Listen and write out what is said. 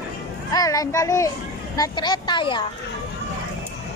Lain kali naik kereta ya.